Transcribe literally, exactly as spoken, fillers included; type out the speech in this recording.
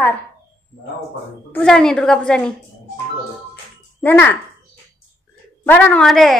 फुजानि दुर्गा फुजानि देना बारा नङा दे।